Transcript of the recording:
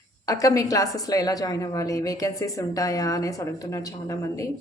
అక్క, మీ క్లాసెస్లో ఎలా జాయిన్ అవ్వాలి, వేకెన్సీస్ ఉంటాయా అనేసి అడుగుతున్నారు చాలామంది.